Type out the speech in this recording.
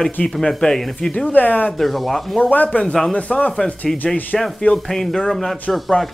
To keep him at bay. And if you do that, there's a lot more weapons on this offense. TJ Sheffield, Payne Durham, not sure if Brock